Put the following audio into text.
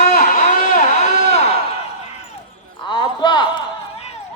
అబ్బా.